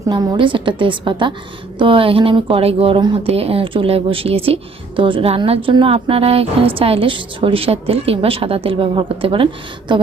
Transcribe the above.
মরিচ, একটা তেজপাতা। তো এখানে আমি কড়াই গরম হতে চুলায় বসিয়েছি। তো রান্নার জন্য আপনারা এখানে চাইলে সরিষার তেল কিংবা সাদা তেল ব্যবহার করতে পারেন। তবে